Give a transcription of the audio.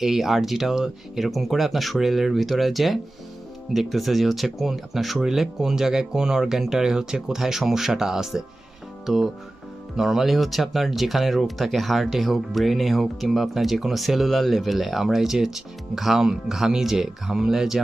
এই আরজিটাও এরকম করে আপনার শরীরের ভিতরে যে দেখতেছে যে হচ্ছে কোন আপনার শরীরে কোন জায়গায় কোন অর্গানটারে হচ্ছে কোথায় সমস্যাটা আছে। তো নর্মালি হচ্ছে আপনার যেখানে রোগ থাকে, হার্টে হোক, ব্রেনে হোক, কিংবা আপনার যে কোনো সেলুলার লেভেলে, আমরা এই যে ঘামি যে ঘামলে যে।